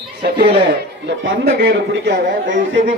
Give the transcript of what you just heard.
சத்தியில இந்த பந்த கயிறு பிடிக்காத, தயவு செய்து.